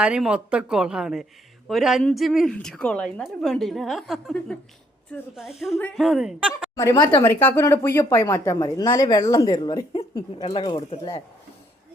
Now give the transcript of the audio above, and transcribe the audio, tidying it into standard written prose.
മൊത്തം കൊളാണ്. ഒരു 5 മിനിറ്റ് കൊളായി, എന്നാലും വേണ്ടിയില്ല. അതെ, മതി, മാറ്റാൻ മതി. കാക്കുനോട് പുയ്യപ്പായി മാറ്റാൻ മതി, എന്നാലേ വെള്ളം തരുള്ളൂ. വെള്ളമൊക്കെ കൊടുത്തിട്ടില്ലേ.